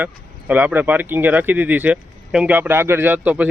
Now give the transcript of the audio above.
એટલે આપણે પાર્કિંગે રાખી દીધી છે, કેમ કે આપણે આગળ જાત તો પછી.